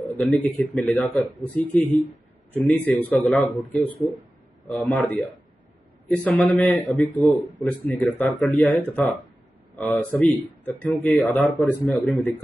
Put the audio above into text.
गन्ने के खेत में ले जाकर उसी के ही चुन्नी से उसका गला घोट के उसको मार दिया। इस संबंध में अभियुक्त को पुलिस ने गिरफ्तार कर लिया है तथा सभी तथ्यों के आधार पर इसमें अग्रिम विधिक।